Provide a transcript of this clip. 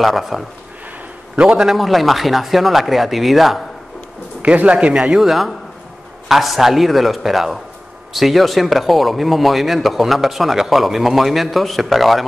La razón. Luego tenemos la imaginación o la creatividad, que es la que me ayuda a salir de lo esperado. Si yo siempre juego los mismos movimientos con una persona que juega los mismos movimientos, siempre acabaremos